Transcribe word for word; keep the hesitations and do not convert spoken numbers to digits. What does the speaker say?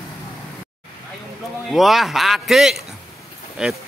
Wah, akik.